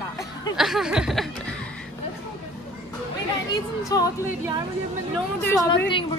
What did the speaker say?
Wait, I need some chocolate, yaar. No, there's nothing.